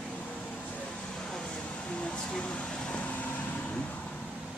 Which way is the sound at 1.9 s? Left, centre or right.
Left.